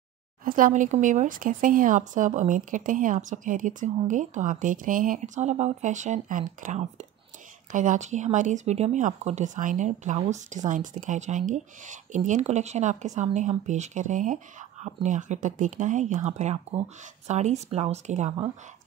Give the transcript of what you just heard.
अस्सलाम वालेकुम व्यूअर्स, कैसे हैं आप सब? उम्मीद करते हैं आप सब खैरियत से होंगे। तो आप देख रहे हैं it's all about fashion and craft। Guys, आज की हमारी इस वीडियो में आपको designer blouse designs दिखाए जाएंगे। इंडियन कलेक्शन आपके सामने हम पेश कर रहे हैं, आपने आखिर तक देखना है। यहाँ पर आपको साड़ीज़ ब्लाउज़ के अलावा